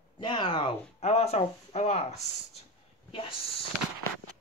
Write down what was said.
No! I lost. I lost. Yes.